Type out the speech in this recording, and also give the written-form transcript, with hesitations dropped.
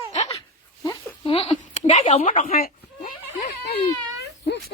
ยายจะเอามาดอกให้